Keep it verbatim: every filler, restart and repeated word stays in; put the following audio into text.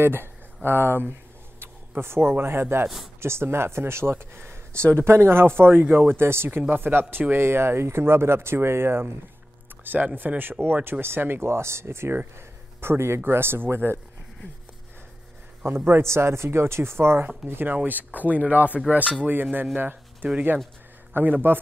Um, before when I had that, just the matte finish look. So depending on how far you go with this, you can buff it up to a, uh, you can rub it up to a um, satin finish or to a semi-gloss if you're pretty aggressive with it. On the bright side, if you go too far, you can always clean it off aggressively and then uh, do it again. I'm gonna buff